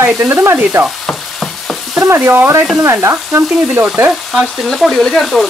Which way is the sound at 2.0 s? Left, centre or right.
Right.